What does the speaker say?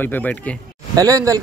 पे बैठ के। Hello and welcome.